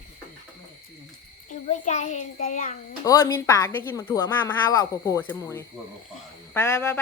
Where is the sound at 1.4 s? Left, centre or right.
Left.